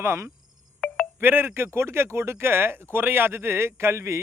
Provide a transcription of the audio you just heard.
பிறருக்கு கொடுக்க கொடுக்க குறையாதது கல்வி.